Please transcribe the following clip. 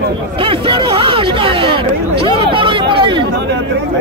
Terceiro round, galera! Tira o barulho por aí!